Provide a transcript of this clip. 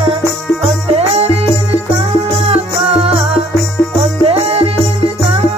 अंधेरी निशा का, अंधेरी निशा।